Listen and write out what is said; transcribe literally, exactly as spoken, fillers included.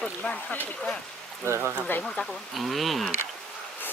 ต้นบ้านพักจ้า เออ ไหนห้องจักร อืม